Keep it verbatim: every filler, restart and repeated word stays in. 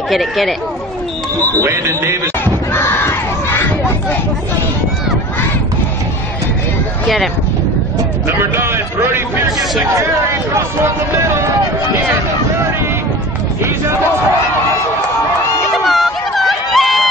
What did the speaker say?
Get it, get it. Landon Davis. Get him. Number nine, Brody Pierce gets the carry. Cross the middle. He's at the thirty. He's at the twenty. Get the ball, get the ball.